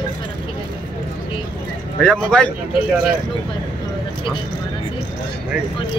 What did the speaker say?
पर रखे गए जो फूल थे वो भैया मोबाइल के चरणों पर रखे गए दोबारा से। और ये।